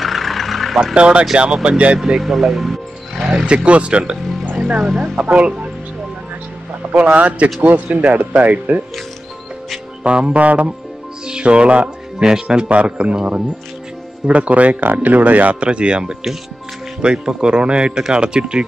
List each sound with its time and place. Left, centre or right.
0.0 s vehicle: centre
0.9 s speech: right
2.0 s speech: centre
3.2 s roaring cats: centre
3.4 s speech: right
4.7 s speech: centre
5.2 s speech: right
7.0 s speech: right
10.0 s speech: right
11.2 s speech: right
12.2 s speech: centre
12.4 s speech: right
15.7 s speech: right